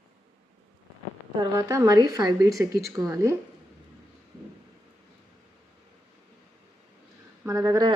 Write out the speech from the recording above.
తర్వాత మరి 5 బీడ్స్ ఎక్కించుకోవాలి. మన దగ్గర